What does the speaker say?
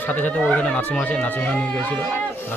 সাথে সাথে ওইখানে নার্সিংহোম আছে, নার্সিংহোমে নিয়ে গিয়েছিলো।